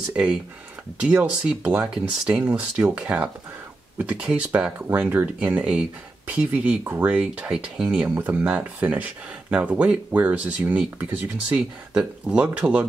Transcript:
A DLC blackened stainless steel cap with the case back rendered in a PVD gray titanium with a matte finish. Now the way it wears is unique because you can see that lug to lug.